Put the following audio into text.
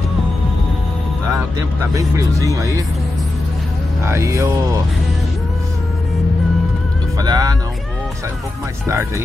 Tá, o tempo tá bem friozinho aí. Aí eu falei, ah não, vou sair um pouco mais tarde aí.